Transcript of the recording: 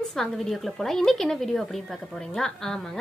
வாங்க வீடியோக்குள்ள போகலாம். இன்னைக்கு என்ன வீடியோ அப்படின்னு பார்க்க போறீங்களா? ஆமாங்க,